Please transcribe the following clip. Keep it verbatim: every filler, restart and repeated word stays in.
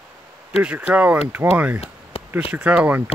Dishikawa in twenty. Dishikawa in